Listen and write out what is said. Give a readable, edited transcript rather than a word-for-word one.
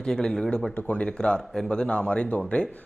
நடவடிக்கைகளில் ஈடுபட்டு கொண்டிருக்கிறார் என்பது நாம் அறிந்த ஒன்றே.